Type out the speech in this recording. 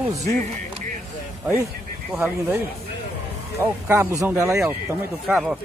Exclusivo. Aí, porra linda aí. Olha o cabozão dela aí, ó. O tamanho do cabo, ó.